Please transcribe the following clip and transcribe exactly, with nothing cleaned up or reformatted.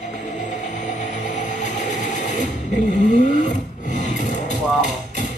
Oh wow.